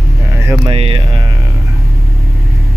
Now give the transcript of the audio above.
I have my